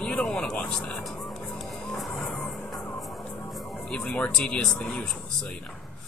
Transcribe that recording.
You don't want to watch that. Even more tedious than usual, so you know.